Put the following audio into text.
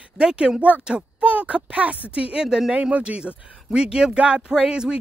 They can work to full capacity in the name of Jesus. We give God praise. We